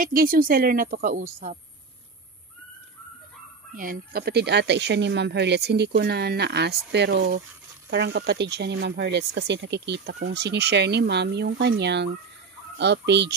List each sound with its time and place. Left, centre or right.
0.0 s a woman's voice: right
3.7 s speech: right